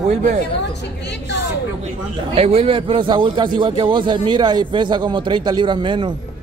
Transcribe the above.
Wilber. Wilber, pero Saúl casi igual que vos se mira y pesa como 30 libras menos.